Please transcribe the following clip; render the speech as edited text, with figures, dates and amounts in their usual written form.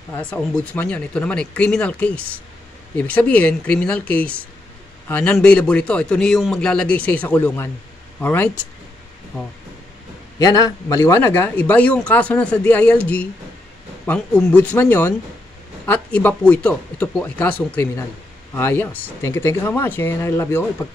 Sa ombudsman yan. Ito naman ay criminal case. Ibig sabihin, criminal case, non-bailable ito. Ito na yung maglalagay sa kulungan. Alright? Oh. Yan ha, maliwanag ha. Iba yung kaso na sa DILG, pang ombudsman yon, at iba po ito. Ito po ay kasong kriminal. Ah, yes. Thank you so much and I love you all.